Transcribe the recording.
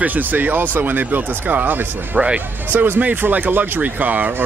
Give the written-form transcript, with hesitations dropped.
Efficiency also when they built this car, obviously. Right. So it was made for like a luxury car.